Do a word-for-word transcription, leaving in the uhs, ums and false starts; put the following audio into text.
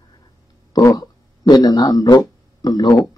ពោមានណាអំលោកអំលោក។